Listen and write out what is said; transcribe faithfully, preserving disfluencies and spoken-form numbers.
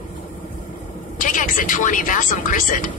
Take exit twenty Vasum Krisit.